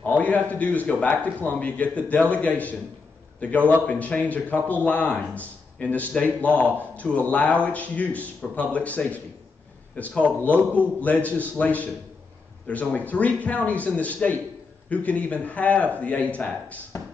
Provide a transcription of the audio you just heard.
All you have to do is go back to Columbia, get the delegation to go up and change a couple lines in the state law to allow its use for public safety. It's called local legislation. There's only 3 counties in the state who can even have the ATAX.